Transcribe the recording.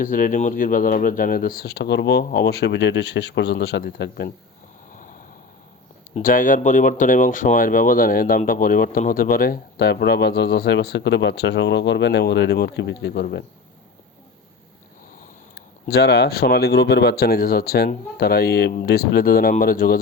Ready মুরগির বাজার update জানিয়ে দেওয়ার চেষ্টা করব। অবশ্যই ভিডিওটি শেষ পর্যন্ত সাথে থাকবেন। জায়গার পরিবর্তন এবং সময়ের ব্যবধানে দামটা পরিবর্তন হতে পারে, তাই আপনারা বাজার যাচাই বাছাই করে বাচ্চা সংগ্রহ করবেন এবং রেডি মুরগি বিক্রি করবেন। যারা সোনালী গ্রুপের বাচ্চা নিতে চাচ্ছেন তারা এই ডিসপ্লেতে নাম্বারে যোগাযোগ।